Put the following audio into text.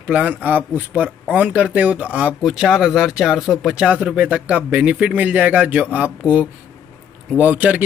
Plan आप उस पर ऑन करते हो तो आपको 4450 रुपये तक का बेनिफिट मिल जाएगा, जो आपको वाउचर की।